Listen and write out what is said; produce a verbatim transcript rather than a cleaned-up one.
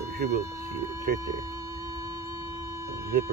You should be able to see it. It's right there. Zipper.